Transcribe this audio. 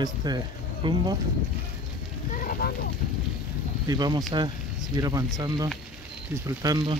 Este rumbo y vamos a seguir avanzando, disfrutando.